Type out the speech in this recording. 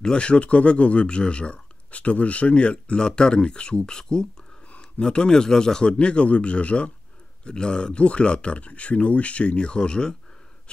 Dla środkowego wybrzeża Stowarzyszenie Latarnik w Słupsku, natomiast dla zachodniego wybrzeża, dla dwóch latarń, Świnoujście i Niechorze,